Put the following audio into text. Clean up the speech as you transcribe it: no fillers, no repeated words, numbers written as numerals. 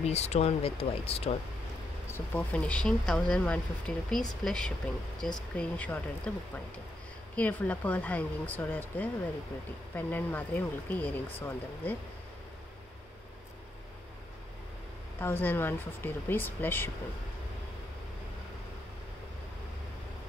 Stone with white stone. Super finishing, 1150 rupees plus shipping. Just screenshot எடுத்து book பண்ணிக்கலாம். கீழே ஃபுல்லாக பேர்ல் ஹேங்கிங்ஸோடு இருக்குது. Very pretty pendant மாதிரி உங்களுக்கு இயரிங்ஸும் வந்துடுது. 1150 rupees plus shipping.